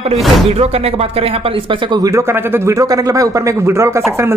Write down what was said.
पर इसे विड्रॉ करने की बात करें, यहाँ पर इस पैसे को विड्रॉ करना चाहते हो तो विड्रॉ करने के लिए भाई ऊपर में एक विड्रॉल का सेक्शन।